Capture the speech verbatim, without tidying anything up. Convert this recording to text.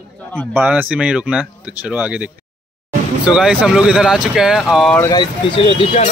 वाराणसी में ही रुकना है। तो चलो आगे देखते हैं। सो गाइस हम लोग इधर आ चुके हैं और गाइस पीछे जो दिख रहा है ना।